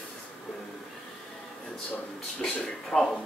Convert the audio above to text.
When in some specific problem.